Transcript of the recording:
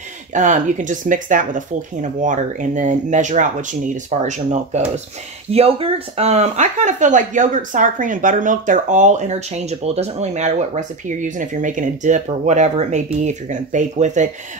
You can just mix that with a full can of water and then measure out what you need as far as your milk goes. Yogurt, I kind of feel like yogurt, sour cream, and buttermilk, they're all interchangeable. It doesn't really matter what recipe you're using, if you're making a dip or whatever it may be, if you're going to bake with it.